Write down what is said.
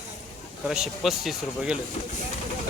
1135 रुपये गेले.